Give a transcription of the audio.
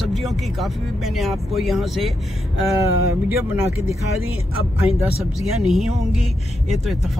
सब्जियों की काफ़ी मैंने आपको यहाँ से वीडियो बना के दिखा दी। अब आइंदा सब्जियाँ नहीं होंगी, ये तो इत्तेफाक।